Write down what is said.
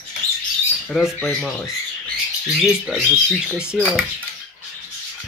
Раз поймалась. Здесь также птичка села.